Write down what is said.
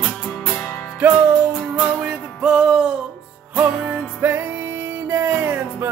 Let's go run with the bulls over in Spain and.